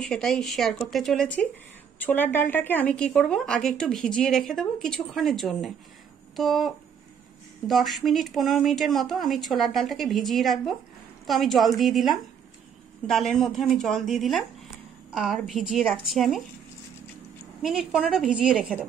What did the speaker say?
সেটাই শেয়ার করতে চলেছি। ছোলার ডালটাকে আমি কি করব, আগে একটু ভিজিয়ে রেখে দেবো কিছুক্ষণের জন্যে। তো 10 মিনিট 15 মিনিটের মতো আমি ছোলার ডালটাকে ভিজিয়ে রাখবো। তো আমি জল দিয়ে দিলাম, ডালের মধ্যে আমি জল দিয়ে দিলাম আর ভিজিয়ে রাখছি। আমি মিনিট 15 ভিজিয়ে রেখে দেবো।